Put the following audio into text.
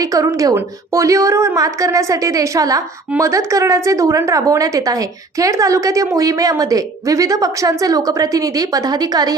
करून घेऊन पोलिओवर मात करण्यासाठी देशाला मदत करण्याचे धोरण राबवण्यात येत आहे. खेड तालुक्यात या मोहिमेमध्ये विविध पक्षांचे लोकप्रतिनिधी, पदाधिकारी.